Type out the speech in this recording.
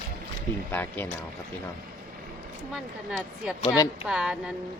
ปิ้งปลาแก้หนาวครับพี่น้อง มันขนาดเสียบ บ่แม่น ย่างปลานั่น